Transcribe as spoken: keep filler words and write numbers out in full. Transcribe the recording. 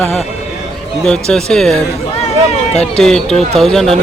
ఇది వచ్చేసి thirty two thousand అని.